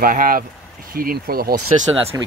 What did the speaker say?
If I have heating for the whole system, that's going to be